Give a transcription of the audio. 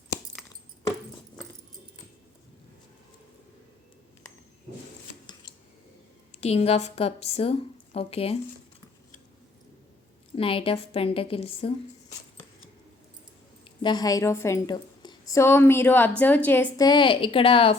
King of Cups, okay, Knight of Pentacles, the Hierophant. So మీరు observe చేస్తే ఇక్కడ